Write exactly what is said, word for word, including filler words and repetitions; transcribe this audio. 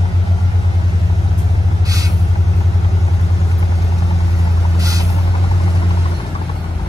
(no speech)